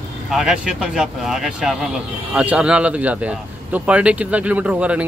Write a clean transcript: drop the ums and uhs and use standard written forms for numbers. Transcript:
आगाशे तक जाता है, आगाशे अर्नाला तक। अच्छा, अर्नाला तक जाते हैं। तो पर डे कितना किलोमीटर होगा रनिंग?